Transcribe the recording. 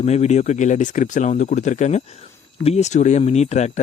வீடியோக்கு கீழே டிஸ்கிரிப்ஷனில் வந்து கொடுத்துருக்காங்க. விஎஸ்டியுடைய மினி டிராக்டர்.